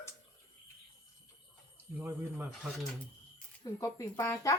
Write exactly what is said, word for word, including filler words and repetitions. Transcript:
ร้อยเว้นมากพักงาน ถึงกบปิ่งปลาจัก